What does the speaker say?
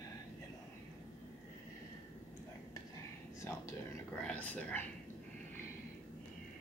You know, like it's out there in the grass there.